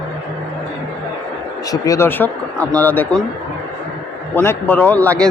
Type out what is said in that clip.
সুপ্রিয় দর্শক, আপনারা দেখুন অনেক বড় লাগেজ।